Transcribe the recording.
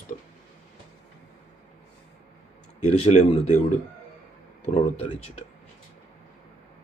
యెరూషలేమును దేవుడు పునరుద్ధరించుట.